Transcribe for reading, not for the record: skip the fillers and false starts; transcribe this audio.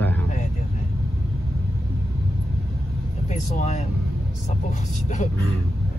哎对嘿。爬山的，三不五时都。